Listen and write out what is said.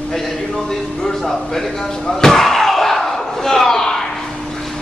Hey, you know these birds are pelicans, huh?